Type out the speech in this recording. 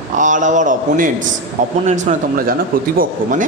Are our opponents. Opponents মানে তোমরা জানো প্রতিপক্ষ, মানে।